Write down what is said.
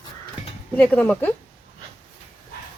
ഇതിലേക്ക് നമുക്ക്